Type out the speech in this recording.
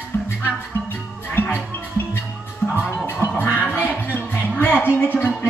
อ่ะ ให้ใคร เอาให้ผมขอบคุณ หาเลข185 แน่จริงนะจะมัน